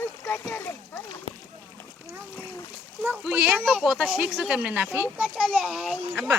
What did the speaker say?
তুই এত কথা শিখছো কেমনে নাফি? আব্বা।